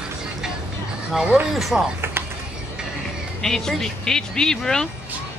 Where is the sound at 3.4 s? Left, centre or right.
Centre.